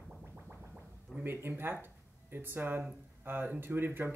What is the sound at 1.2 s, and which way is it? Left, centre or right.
Speech, right.